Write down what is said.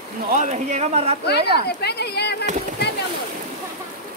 No, a ver si llega más rápido ella. Bueno, depende si llega rápido usted, mi amor.